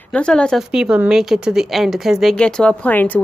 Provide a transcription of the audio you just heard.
Not a lot of people make it to the end because they get to a point.